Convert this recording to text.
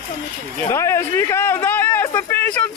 Dajesz, Michał, dajesz! 150.